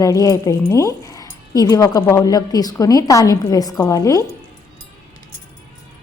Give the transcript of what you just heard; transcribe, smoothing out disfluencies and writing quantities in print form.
Ready అయిపోయింది. ఇది ఒక బౌల్లోకి తీసుకుని తాలింపు వేసుకోవాలి.